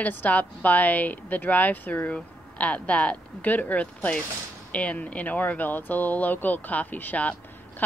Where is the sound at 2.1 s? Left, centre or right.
Left.